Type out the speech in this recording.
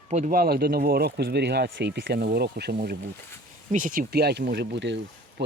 В подвалах до Нового року зберігатися і після Нового року ще може бути. Місяців 5 може бути.